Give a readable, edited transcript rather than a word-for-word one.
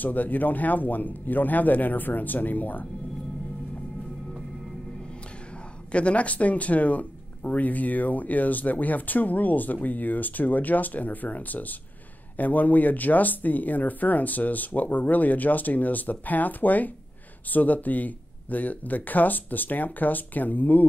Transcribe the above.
So that you don't have one, you don't have that interference anymore. Okay, the next thing to review is that we have two rules that we use to adjust interferences. And when we adjust the interferences, what we're really adjusting is the pathway so that the cusp, the stamp cusp, can move.